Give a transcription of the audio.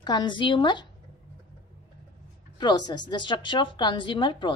Consumer process, the structure of consumer process.